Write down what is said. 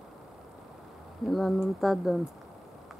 Ela não tá dando.